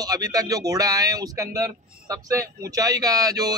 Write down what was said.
अभी तक जो घोड़ा आए हैं उसके अंदर सबसे ऊंचाई का जो